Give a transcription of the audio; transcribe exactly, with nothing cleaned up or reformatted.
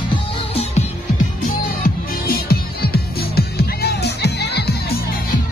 (no speech)